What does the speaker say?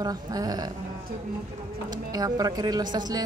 Bara, já, bara gríðarlega sterkt lið.